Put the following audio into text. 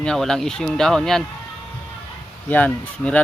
Niya, walang issue yung dahon yan. Yan, Esmeralda.